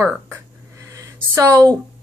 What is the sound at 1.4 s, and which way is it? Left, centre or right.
Speech, right.